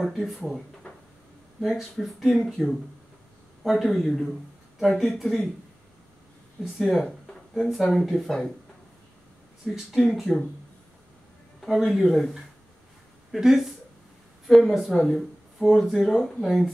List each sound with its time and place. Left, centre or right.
0.0 s speech: centre
1.6 s speech: centre
6.6 s speech: centre
9.9 s speech: centre
11.6 s speech: centre